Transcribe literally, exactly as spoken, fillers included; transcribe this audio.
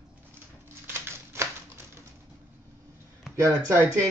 Got a titanium.